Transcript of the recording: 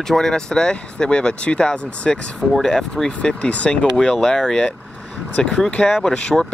Joining us today, we have a 2006 Ford F-350 single wheel Lariat. It's a crew cab with a short